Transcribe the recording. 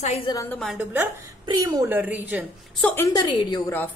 Incisor and the mandibular premolar region. So in the radiograph,